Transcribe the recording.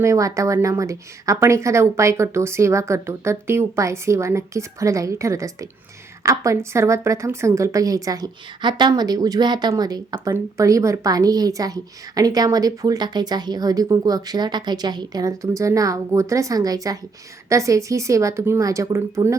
वातावरणामध्ये आपण एखादा उपाय करतो, सेवा करतो, तर ती उपाय सेवा नक्कीच फलदायी ठरत असते. आपण सर्वात प्रथम संकल्प घ्यायचा आहे. हातामध्ये, उजव्या हातामध्ये आपण पळीभर पाणी घ्यायचं आहे आणि त्यामध्ये फूल टाकायचं आहे, हळदी कुंकू अक्षदा टाकायचे आहे. त्यानंतर तुमचं नाव गोत्र सांगायचं आहे. तसेच ही सेवा तुम्ही माझ्याकडून पूर्ण.